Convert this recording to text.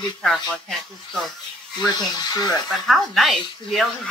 Be careful, I can't just go ripping through it. But how nice to be able to